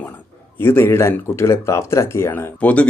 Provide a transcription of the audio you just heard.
ഇത് നേരിടാൻ കുട്ടികളെ പ്രാപ്തരാക്കുകയാണ് പൊതു.